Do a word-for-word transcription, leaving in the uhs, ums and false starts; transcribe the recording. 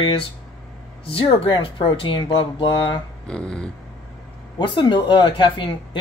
Zero grams protein, blah, blah, blah. Mm. What's the mil- uh, caffeine?